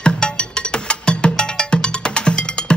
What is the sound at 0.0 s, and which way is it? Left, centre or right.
Music, left.